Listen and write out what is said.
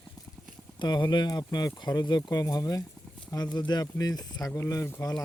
তাহলে আপনার খরচও কম হবে। আর যদি আপনি ছাগলের গোয়াল।